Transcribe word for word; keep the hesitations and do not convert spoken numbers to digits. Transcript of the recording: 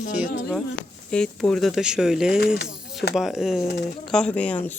Fiyatı var. Evet, burada da şöyle su e, kahve yani.